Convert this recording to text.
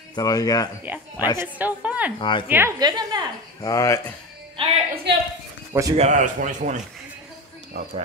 Is that all you got? Yeah, life is still fun. All right, cool. Yeah, good and bad. All right. All right, let's go. What you got out of 2020? Okay.